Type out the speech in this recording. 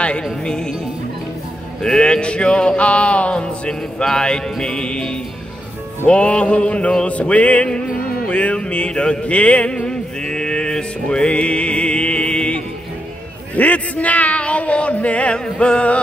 Me, let your arms invite me, for who knows when we'll meet again this way. It's now or never.